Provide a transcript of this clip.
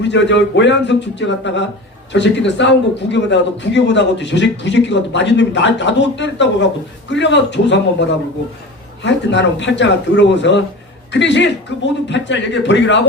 우리 저 모양성 축제 갔다가 저 새끼들 싸운 거 구경하다가 또 구경하다가 또 저 새끼 그 새끼가 또 맞은 놈이 나도 때렸다고 해갖고 끌려가서 조사 한번 받아보고 하여튼 나는 팔자가 더러워서 그 대신 그 모든 팔자를 여기에 버리기로 하고.